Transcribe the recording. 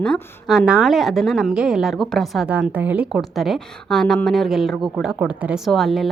ನಾಳೆ ಅದನ್ನು ನಮಗೆ ಎಲ್ಲರಿಗೂ ಪ್ರಸಾದ ಅಂತ ಹೇಳಿ ಕೊಡ್ತಾರೆ. ನಮ್ಮ ಮನೆಯವ್ರಿಗೆಲ್ರಿಗೂ ಕೂಡ ಕೊಡ್ತಾರೆ. ಸೊ ಅಲ್ಲೆಲ್ಲ.